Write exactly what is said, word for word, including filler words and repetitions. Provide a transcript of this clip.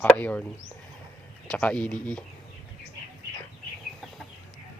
Iron, tsaka E D E.